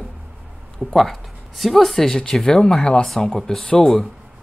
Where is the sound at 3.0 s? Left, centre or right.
Centre.